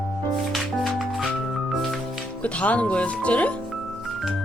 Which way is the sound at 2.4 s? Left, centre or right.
Left.